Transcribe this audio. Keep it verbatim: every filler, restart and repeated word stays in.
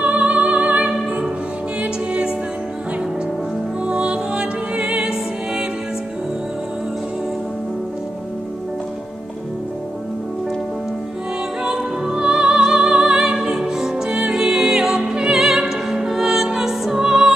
It is the night of our dear Saviour's birth. There of pining till he appeared, and the sun.